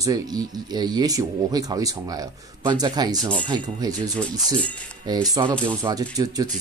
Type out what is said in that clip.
所以也许我会考虑重来哦，不然再看一次哦，看你可不可以就是说一次，刷都不用刷，就直。